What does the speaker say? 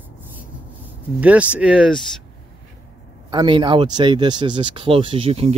This is, I mean, I would say this is as close as you can